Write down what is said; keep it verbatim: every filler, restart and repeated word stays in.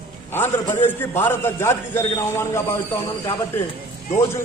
ఆంధ్రప్రదేశ్కి, భారత జాతికి జరిగిన అవమానంగా భావిస్తా ఉన్నాను. కాబట్టి దోషులు.